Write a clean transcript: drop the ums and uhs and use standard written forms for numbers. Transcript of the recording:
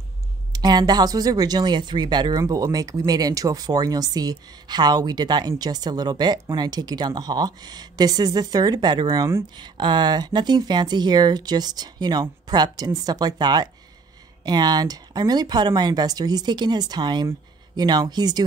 And the house was originally a 3-bedroom, but we made it into a 4, and you'll see how we did that in just a little bit when I take you down the hall. This is the third bedroom. Nothing fancy here, just, you know, prepped and stuff like that. And I'm really proud of my investor. He's taking his time. You know, he's doing